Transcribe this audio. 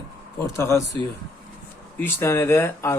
Portakal suyu. 3 tane de.